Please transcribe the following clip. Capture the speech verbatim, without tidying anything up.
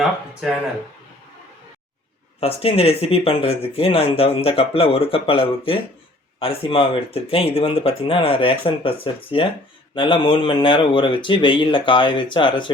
Channel. First இந்த recipe பண்ணுறதுக்கு நான் இந்த இந்த கப்பில் ஒரு கப் அளவுக்கு அரிசி மாவு எடுத்திருக்கேன். இது வந்து பார்த்திங்கன்னா நான் ரேஷன் பச்சரிசியை நல்லா மூணு மணி நேரம் ஊற வச்சு வெயிலில் காய வச்சு அரைச்சி.